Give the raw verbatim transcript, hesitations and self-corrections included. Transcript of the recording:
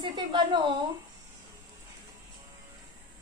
Sensitive ano oh.